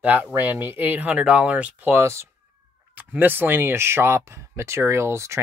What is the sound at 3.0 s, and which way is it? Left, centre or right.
Speech, right.